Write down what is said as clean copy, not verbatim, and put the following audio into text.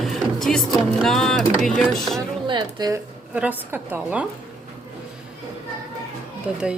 Тісто на біляші. Рулети розкатала. Додаю.